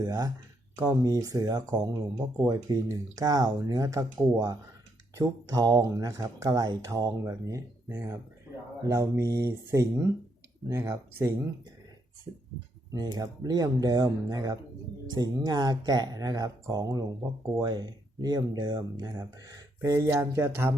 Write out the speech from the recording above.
อ ก็มีเสือของหลวงพ่อกลวยปี 19 เนื้อตะกั่ว ชุบทองนะครับกระไหลทองแบบนี้นะครับ เรามีสิงห์นะครับสิงห์ นี่ครับเลี่ยมเดิมนะครับ สิงห์งาแกะนะครับของหลวงพ่อกลวยเลี่ยมเดิมนะครับ พยายามจะทำ